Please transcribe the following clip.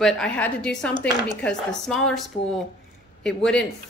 But I had to do something because the smaller spool, it wouldn't